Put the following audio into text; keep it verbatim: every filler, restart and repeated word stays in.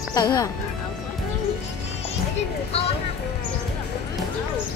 Tự à.